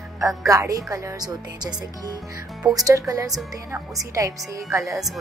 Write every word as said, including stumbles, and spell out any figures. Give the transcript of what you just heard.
गाढ़े कलर्स होते हैं, जैसे कि पोस्टर कलर्स होते हैं ना, उसी टाइप से ये कलर्स।